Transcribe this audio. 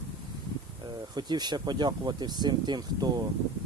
Хотів ще подякувати всім тим, хто